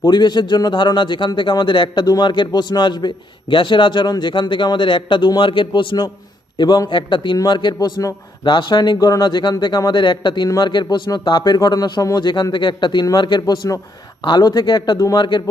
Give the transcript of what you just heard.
পরিবেশের জন্য ধারণা, যেখান থেকে আমাদের একটা 2 মার্কের প্রশ্ন আসবে। গ্যাসের আচরণ, যেখান থেকে আমাদের একটা 2 মার্কের প্রশ্ন এবং একটা 3 মার্কের প্রশ্ন। রাসায়নিক গণনা, যেখান থেকে আমাদের একটা 3 মার্কের প্রশ্ন। তাপের ঘটনাসমূহ, যেখান থেকে একটা 3 মার্কের প্রশ্ন। আলো থেকে একটা 2 মার্কের।